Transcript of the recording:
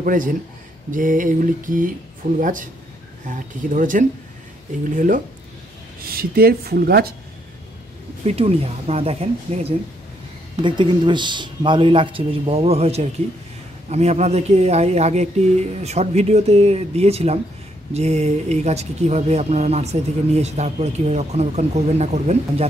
পেরেছেন যে এগুলি কি ফুল গাছ? হ্যাঁ, ঠিকই ধরেছেন, এগুলি হলো শীতের ফুল গাছ পিটুনিয়া। আপনারা দেখেন, দেখেছেন, দেখতে কিন্তু বেশ ভালোই লাগছে, বেশ বড় বড় হয়েছে আর কি। আমি আপনাদেরকে আগে একটি শর্ট ভিডিওতে দিয়েছিলাম যে এই গাছকে কীভাবে আপনারা নার্সারি থেকে নিয়ে এসে তারপরে কীভাবে রক্ষণাবেক্ষণ করবেন না করবেন।